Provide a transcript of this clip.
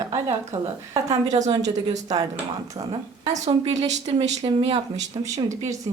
Alakalı. Zaten biraz önce de gösterdim mantığını. En son birleştirme işlemimi yapmıştım. Şimdi bir zincir.